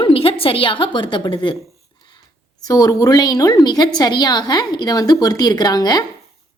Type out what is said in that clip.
மிகச் சரியாக பொருத்தப்படுது. ஸோ ஒரு உருளையினுள் மிகச் சரியாக இதை வந்து பொருத்தி இருக்கிறாங்க.